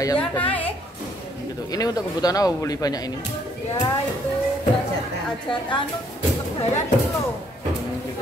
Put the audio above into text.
Ayam Ya naik. Gitu. Ini untuk kebutuhan apa beli banyak ini? Ya itu hajat anu lebaran itu loh. Gitu.